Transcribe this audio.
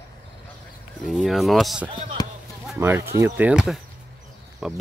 Minha nossa. Marquinho tenta. Uma